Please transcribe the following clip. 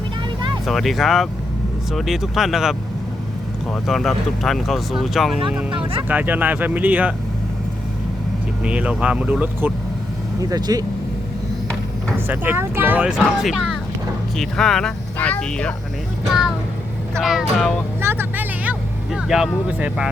ไม่ได้ไม่ได้ สวัสดีครับ สวัสดีทุกท่านนะครับ ขอต้อนรับทุกท่านเข้าสู่ช่องสกายเจ้านายแฟมิลี่ครับคลิปนี้เราพามาดูรถขุดฮิตาชิ ZX 130-5นะ 5G ครับอันนี้ เตา เตาเตา เราจับได้แล้ว ยาวมือไปใส่ปาก